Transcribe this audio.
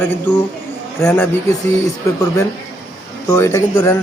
কিন্তু রেনা BKC spray করবেন। তো এটা কিন্তু রেনা।